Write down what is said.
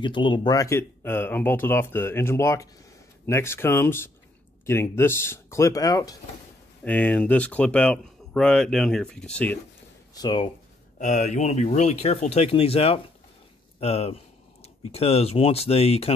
Get the little bracket unbolted off the engine block. Next comes getting this clip out and this clip out right down here, if you can see it. So you want to be really careful taking these out because once they kind